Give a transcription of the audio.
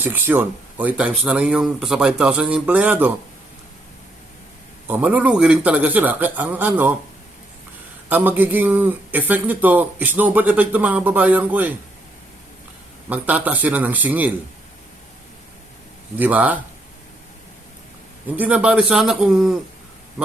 6 yun. O i-times na lang yung sa 5,000 yung empleyado. O malulugi rin talaga sila. Kaya ang magiging effect nito, snowball effect ng mga babayan ko eh. Magtataas sila ng singil. Di ba? Hindi na bali sana kung